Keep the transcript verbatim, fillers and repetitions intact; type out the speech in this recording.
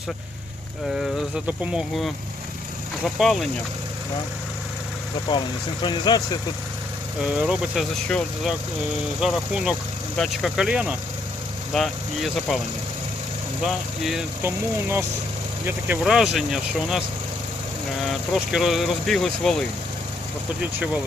Е, За допомогою запалення. Да, запалення. Синхронізація тут е, робиться за, що, за, е, за рахунок датчика колена, да, і запалення. Да, і тому у нас є таке враження, що у нас е, трошки ро- розбіглись вали, розподільчі вали.